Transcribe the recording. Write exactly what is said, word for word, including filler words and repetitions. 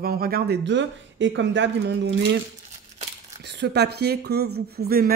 On va en regarder deux. Et comme d'hab, ils m'ont donné ce papier que vous pouvez mettre.